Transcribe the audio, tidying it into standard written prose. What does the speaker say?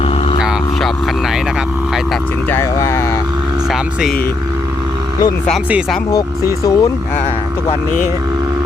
ชอบคันไหนนะครับ ใครตัดสินใจว่า 34 รุ่น 34 36 40 ทุกวันนี้